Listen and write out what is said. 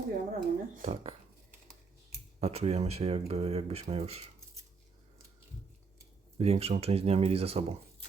Mówiłam rano, nie? Tak. A czujemy się, jakbyśmy już większą część dnia mieli za sobą.